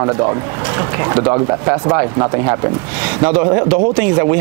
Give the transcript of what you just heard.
On the dog. Okay. The dog passed by, nothing happened. Now the whole thing is that we